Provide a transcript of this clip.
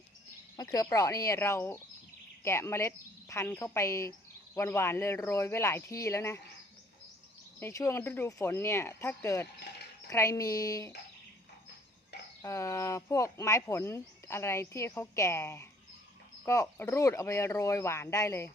มะเขือเปราะนี่เรา แกะเมล็ดพันธุ์เข้าไป หวานๆเลยโรยไว้หลายที่แล้วนะ ในช่วงฤดูฝนเนี่ยถ้าเกิด ใครมี พวกไม้ผลอะไรที่เขาแก่ ก็รูดเอาไปโรยหวานได้เลย